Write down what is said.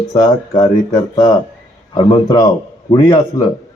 चा कार्यकर्ता हनुमंतराव कुणी असलं.